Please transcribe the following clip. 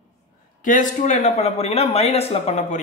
Case 2ல என்ன பண்ண போறீங்கன்னா மைனஸ்ல பண்ண போறீங்க.